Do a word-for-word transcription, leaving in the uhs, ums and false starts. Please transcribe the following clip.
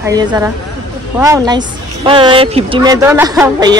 खाइए जरा। वाह नाइस। पर फिफ्टी में दो ना भैया।